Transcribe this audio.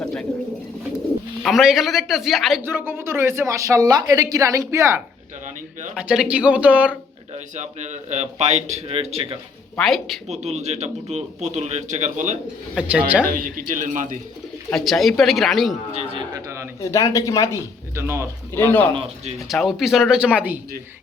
টাকা। আমরা এখানে দেখতেছি আরেক জোড়া কবুতর রয়েছে মাশাআল্লাহ। এটা কি রানিং পেয়ার? এটা রানিং পেয়ার। আচ্ছা, এটা কি কবুতর? এটা হচ্ছে আপনার pint red checker. Pint পুতুল, যেটা পুতুল রেড চেকার বলে। আচ্ছা। এটা ওই যে কিটেলের মাদি। আচ্ছা, এই পেয়ারটা কি রানিং? জি, এটা রানিং। ডানাটা কি মাদি? এটা নর। এটা নর। নর, জি। আচ্ছা, ওই পিছনেটা হচ্ছে মাদি। জি।